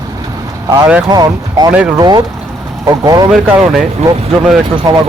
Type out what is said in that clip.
আর এখন অনেক রোদ ও গরমের কারণে লোকজনের একটু সমাগম।